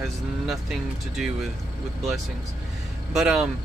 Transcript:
Has nothing to do with blessings. But